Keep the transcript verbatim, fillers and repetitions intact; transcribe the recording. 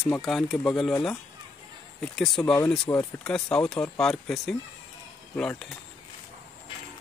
इस मकान के बगल वाला इक्कीस सौ बावन स्क्वायर फीट का साउथ और park facing plot है।